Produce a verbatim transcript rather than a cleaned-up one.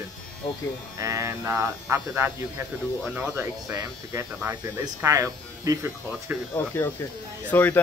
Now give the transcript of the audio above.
Okay. And uh, after that, you have to do another exam to get the license. It's kind of difficult to. Okay okay. So इथं.